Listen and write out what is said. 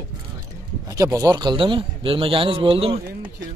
Aka, bozor qildimi? Bermaganingiz bo'ldimi?